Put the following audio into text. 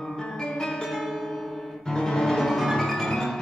(no speech)